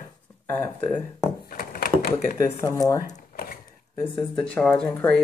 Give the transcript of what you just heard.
I have to look at this some more. This is the Chargin' Craze.